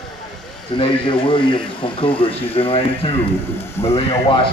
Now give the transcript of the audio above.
Tanasia Williams from Cougar, she's in lane 2. Malia Washington.